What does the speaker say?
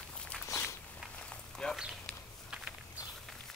Yep.